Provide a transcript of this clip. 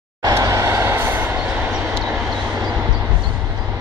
(no speech)